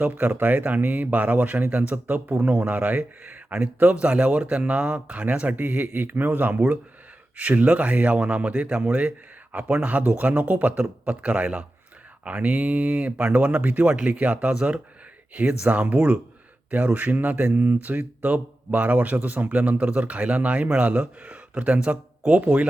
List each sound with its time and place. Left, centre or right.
0.0 s speech: right
15.6 s speech: right